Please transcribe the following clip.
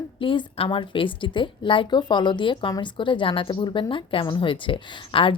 Please আমার পেজটিতে like ও follow দিয়ে comments করে জানাতে ভুলবেন না কেমন হয়েছে। আর